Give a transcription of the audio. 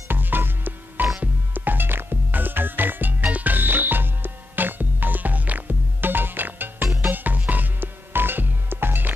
(no speech)